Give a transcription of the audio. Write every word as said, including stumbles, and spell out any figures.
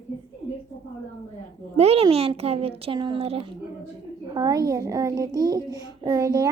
Böyle mi yani kaybedeceksin onları? Hayır, öyle değil. Öyle.